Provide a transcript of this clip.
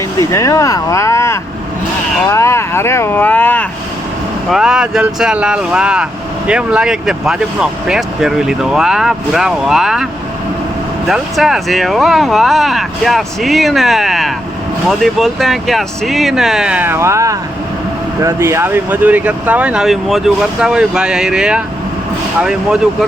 હિન્દી જયો. વાહ વાહ, અરે વાહ વાહ, જલસા લાલ વાહ. એમ લાગે કે તે ભાજપનો પેસ્ટ ફેરવી લીધો. વાહ પૂરા વાહ, જલસા છે ઓ વાહ, ક્યા સીન હે. મોદી બોલતે हैं, ક્યા સીન હે, વાહ. કદી આવી મજૂરી કરતા હોય ને, આવી મોજું કરતા હોય ભાઈ, આઈ રે આવી મોજું.